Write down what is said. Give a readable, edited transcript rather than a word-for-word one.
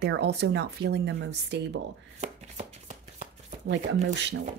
They're also not feeling the most stable, like emotionally.